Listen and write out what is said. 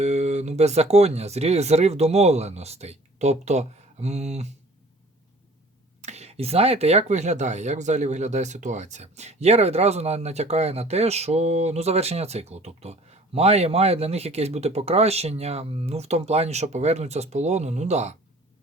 Ну, беззаконня, зрив домовленостей. Тобто. І знаєте, як взагалі виглядає ситуація? Єра відразу натякає на те, що, ну, завершення циклу. Тобто має для них якесь бути покращення, ну, в тому плані, що повернуться з полону, ну да.